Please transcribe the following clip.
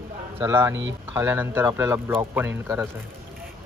चला, आणि खाल्यानंतर आपल्याला ब्लॉग पण एंड करायचा आहे.